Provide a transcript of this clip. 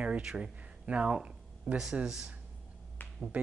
Tree. Now, this is